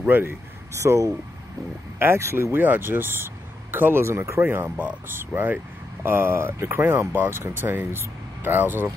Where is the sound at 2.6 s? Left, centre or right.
Right.